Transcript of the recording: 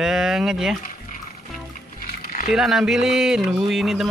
Banget ya. Dilan ambilin. Wih, ini teman.